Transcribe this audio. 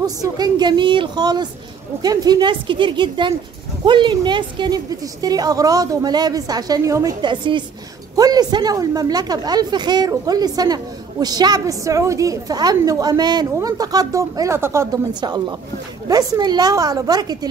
بصوا كان جميل خالص، وكان في ناس كتير جدا، كل الناس كانت بتشتري اغراض وملابس عشان يوم التأسيس. كل سنة والمملكة بألف خير، وكل سنة والشعب السعودي في أمن وأمان، ومن تقدم إلى تقدم إن شاء الله. بسم الله وعلى بركة.